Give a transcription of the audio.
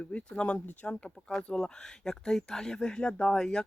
Дивіться, нам англічанка показувала, як та Італія виглядає, як.